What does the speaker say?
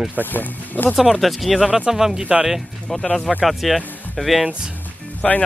Już takie. No to co, mordeczki, nie zawracam wam gitary, bo teraz wakacje, więc fajna.